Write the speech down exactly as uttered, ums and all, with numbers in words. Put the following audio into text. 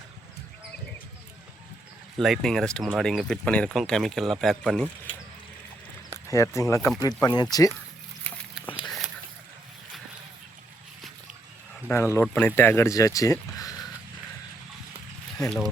Lightning arrest முன்னாடி இங்கே fit பண்ணியிருக்கோம். கெமிக்கல்லாம் பேக் பண்ணி ஏர்த்திங்லாம் கம்ப்ளீட் பண்ணியாச்சு. பேனல் லோட் பண்ணி டேக் அடிச்சாச்சு. எல்லாம்.